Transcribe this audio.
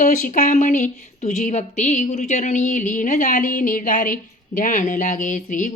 शिखामणी, तुझी भक्ती गुरुचरणी लीन झाली निर्धारे. ध्यान लागे श्री.